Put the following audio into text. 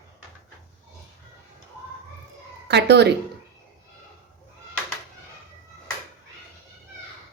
Katori.